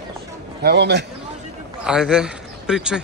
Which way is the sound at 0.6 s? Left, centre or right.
Right.